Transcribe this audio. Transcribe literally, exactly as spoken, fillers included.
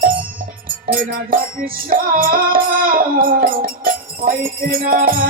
রাধা কৃষ্ণ পাইতে না।